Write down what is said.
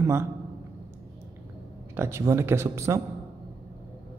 Está ativando aqui essa opção.